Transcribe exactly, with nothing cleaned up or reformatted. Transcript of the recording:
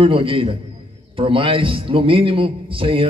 Nogueira, por mais, no mínimo, cem anos.